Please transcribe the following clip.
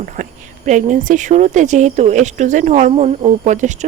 হয়। প্রেগনেন্সির শুরুতে যেহেতু এস্ট্রোজেন হরমোন ও প্রজেস্টেরন।